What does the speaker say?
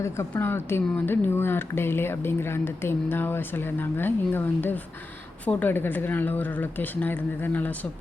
அதுக்கப்புறம் தீம் வந்து New York daily அப்படிங்கிற அந்த தீம் தான் சொல்லியிருந்தாங்க. இங்கே வந்து ஃபோட்டோ எடுக்கிறதுக்கு நல்ல ஒரு லொக்கேஷனாக இருந்தது. நல்லா சூப்பர்.